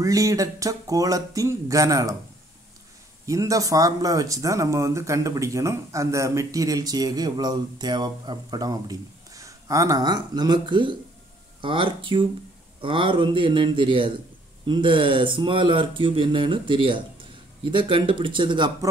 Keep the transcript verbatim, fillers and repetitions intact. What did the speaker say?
உள்ளீடற்ற கோளத்தின் கன அளவு. இந்த ஃபார்முலா வச்சு தான் நம்ம வந்து கண்டுபிடிக்கணும் அந்த மெட்டீரியல் செய்யக்கு எவ்வளவு தேவைப்படும் அப்படின்னு. ஆனால் நமக்கு R cube R வந்து என்னன்னு தெரியாது, இந்த small R cube என்னன்னு தெரியாது. இதை கண்டுபிடிச்சதுக்கு அப்புறம்.